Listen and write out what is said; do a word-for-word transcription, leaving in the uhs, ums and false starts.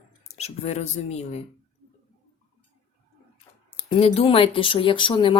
Щоб ви розуміли. Не думайте, що якщо нема.